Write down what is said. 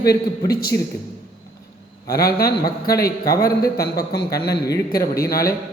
பேருக்கு பிடிச்சிருக்கு. அதனால்தான் மக்களை கவர்ந்து தன் பக்கம் கண்ணன் இழுக்கிறபடியினாலே.